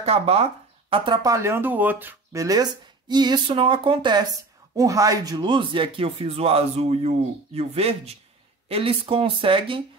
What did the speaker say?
Acabar atrapalhando o outro, beleza? E isso não acontece. Um raio de luz, e aqui eu fiz o azul e o verde, eles conseguem.